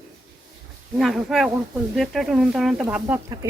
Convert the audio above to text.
না, সবসময় দু একটা একটু নুনতা নুনতা ভাব ভাব থাকে।